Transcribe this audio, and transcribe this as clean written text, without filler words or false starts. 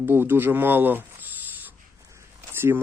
Був дуже мало з цим.